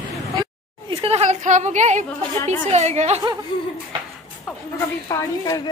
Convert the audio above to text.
इसका तो हालत खराब हो गया, एक सबसे पीछे रह गया। हम लोग अभी पानी कर रहे।